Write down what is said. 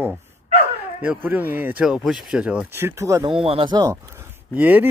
이 구룡이 저 보십시오. 저 질투가 너무 많아서 예리.